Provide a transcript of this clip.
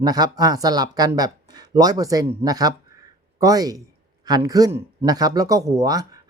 นะครับสลับกันแบบ 100%นะครับ ก้อย หันขึ้นนะครับ แล้วก็หัว